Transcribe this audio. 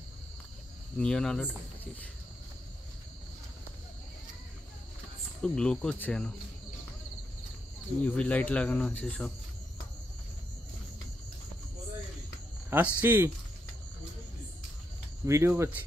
নিয়ন আলোটা খুব গ্লো করছে যেন, ইউভি লাইট লাগানো আছে সব। আসছি, ভিডিও করছি।